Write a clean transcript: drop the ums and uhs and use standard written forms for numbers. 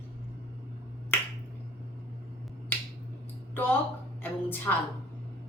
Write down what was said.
টক এবং ঝাল।